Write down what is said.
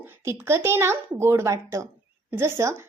तितकं ते नाम गोड वाटतं. जसं.